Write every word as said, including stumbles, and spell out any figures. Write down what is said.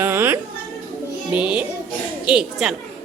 ત્રણ, બે, એક, ચાલો.